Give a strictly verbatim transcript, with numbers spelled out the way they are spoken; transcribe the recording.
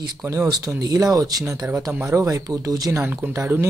తీసుకొని వస్తుంది. ఇలా వచ్చిన తర్వాత మరోవైపు దూజిన్ అనుకుంటాడు.